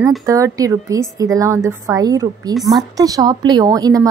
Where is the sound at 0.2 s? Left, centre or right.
Centre.